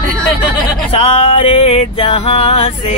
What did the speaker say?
सारे जहां से।